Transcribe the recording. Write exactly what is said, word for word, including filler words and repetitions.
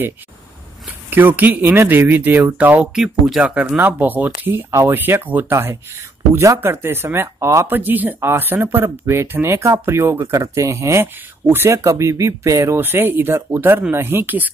क्योंकि इन देवी देवताओं की पूजा करना बहुत ही आवश्यक होता है। पूजा करते समय आप जिस आसन पर बैठने का प्रयोग करते हैं उसे कभी भी पैरों से इधर उधर नहीं खिसकाते।